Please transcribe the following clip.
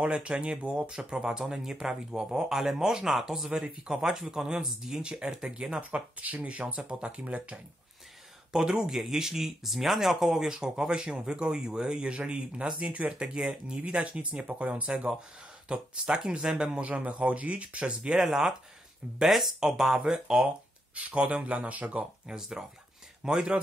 Leczenie było przeprowadzone nieprawidłowo, ale można to zweryfikować, wykonując zdjęcie RTG na przykład 3 miesiące po takim leczeniu. Po drugie, jeśli zmiany okołowierzchołkowe się wygoiły, jeżeli na zdjęciu RTG nie widać nic niepokojącego, to z takim zębem możemy chodzić przez wiele lat bez obawy o szkodę dla naszego zdrowia. Moi drodzy,